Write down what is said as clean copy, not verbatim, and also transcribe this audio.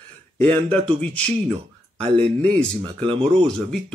È andato vicino all'ennesima clamorosa vittoria.